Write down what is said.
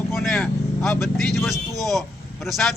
લોકોને આ બધી જ વસ્તુઓ પ્રસાદ.